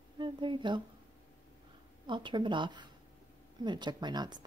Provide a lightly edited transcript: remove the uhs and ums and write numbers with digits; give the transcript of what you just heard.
And there you go. I'll trim it off. I'm going to check my knots.